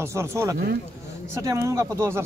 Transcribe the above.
سوله کې څه ټایم مونږ په 2000.